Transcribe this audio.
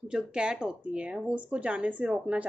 जो कैट होती है वो उसको जाने से रोकना।